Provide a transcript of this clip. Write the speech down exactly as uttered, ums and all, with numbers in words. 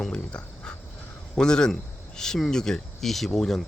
농부입니다. 오늘은 십육 일 이십오 년.